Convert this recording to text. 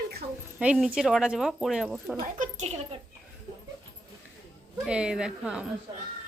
এই নিচের অড়া যাবো, পড়ে যাবো, সরো। এই দেখো আম।